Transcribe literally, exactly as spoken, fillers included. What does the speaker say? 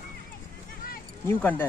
New content.